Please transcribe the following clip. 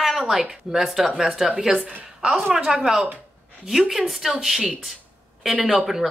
I haven't like messed up because I also want to talk about you can still cheat in an open